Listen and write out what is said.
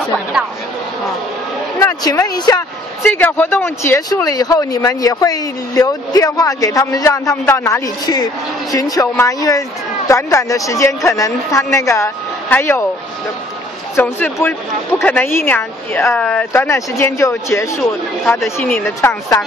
管道。那请问一下，这个活动结束了以后，你们也会留电话给他们，让他们到哪里去寻求吗？因为短短的时间，可能他那个还有，总是不可能短短时间就结束他的心灵的创伤。